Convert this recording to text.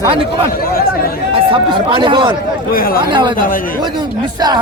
পানি কমান। আর 26 পানি কমান। ওই যে।